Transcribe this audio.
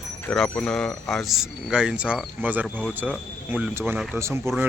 तर आपण आज गायींचा बाजारभावाचा मूल्यांचा बनवतो संपूर्ण.